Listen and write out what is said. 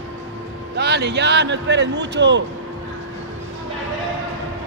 Dale, ya, no esperes mucho.